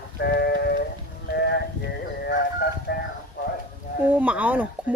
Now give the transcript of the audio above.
អូមកនោះ។